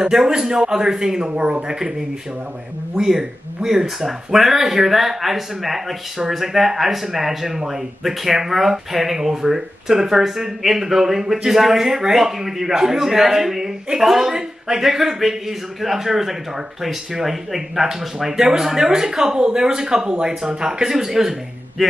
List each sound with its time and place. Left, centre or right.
0.0 s a man's voice: centre